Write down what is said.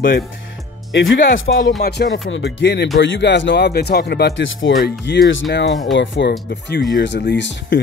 But if you guys followed my channel from the beginning, bro, you guys know I've been talking about this for years now, or for a few years at least.